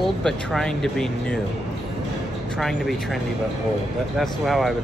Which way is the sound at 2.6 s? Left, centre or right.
Centre.